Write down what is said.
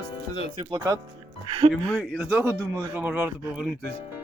Цей плакат. І ми і до того думали, що може варто повернутися.